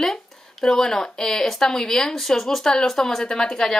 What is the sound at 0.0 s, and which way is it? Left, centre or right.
Speech, centre.